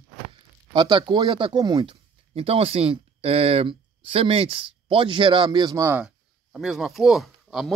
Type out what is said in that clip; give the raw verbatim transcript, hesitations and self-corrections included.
Atacou e atacou muito. Então, assim, é, sementes pode gerar a mesma, a mesma flor? A